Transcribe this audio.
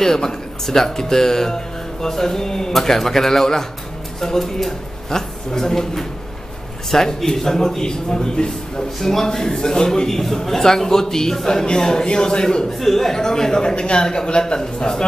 Sedap kita Kawasan ni makan makanan laut lah. Sanggoti lah. Ha? Sanggoti. Sanggoti. Sanggoti. Sanggoti. Neo Cyber. Dekat tengah, dekat bulatan besar.